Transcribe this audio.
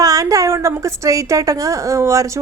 Hand ആയതുകൊണ്ട് നമുക്ക് straight ആയിട്ട് അങ്ങ് വരച്ചു.